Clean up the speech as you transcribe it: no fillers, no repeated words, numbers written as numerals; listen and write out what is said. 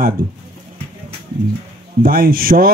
Da enxó.